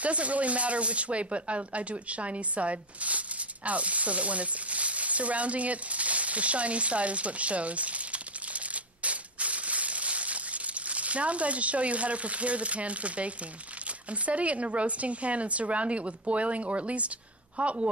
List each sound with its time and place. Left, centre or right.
0.0 s a woman's voice: right